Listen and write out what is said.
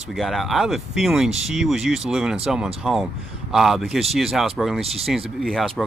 We got out. I have a feeling she was used to living in someone's home because she is housebroken. At least she seems to be housebroken.